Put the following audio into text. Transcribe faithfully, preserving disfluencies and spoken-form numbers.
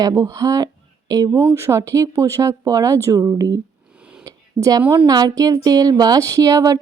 ব্যবহার এবং সঠিক পোশাক পরা জরুরি, যেমন নারকেল তেল বা শিয়া।